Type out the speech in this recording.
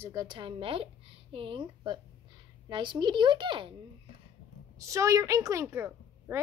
A good time meeting, but nice meeting you again. So you're Inkling Girl, right?